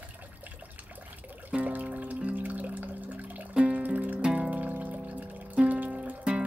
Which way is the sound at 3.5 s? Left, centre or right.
Right.